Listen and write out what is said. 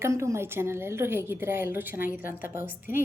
Welcome to my channel. ಎಲ್ಲರೂ ಹೇಗಿದ್ದೀರಾ? ಎಲ್ಲರೂ ಚೆನ್ನಾಗಿದ್ದೀರಾ ಅಂತ ಭಾವಿಸ್ತೀನಿ.